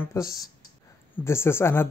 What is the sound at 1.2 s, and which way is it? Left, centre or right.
Speech, left.